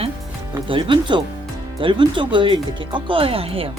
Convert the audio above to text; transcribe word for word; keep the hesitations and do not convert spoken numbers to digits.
넓은 쪽, 넓은 쪽을 이렇게 꺾어야 해요.